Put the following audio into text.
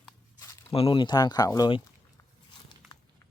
เบิ่งดูนี่ทางเข้าเลย